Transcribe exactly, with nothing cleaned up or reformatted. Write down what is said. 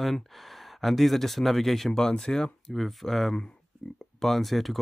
And these are just the navigation buttons here with um, buttons here to go.